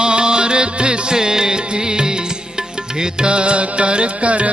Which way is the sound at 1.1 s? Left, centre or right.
Right.